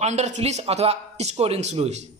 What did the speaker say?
Under sluice अथवा scoring sluice.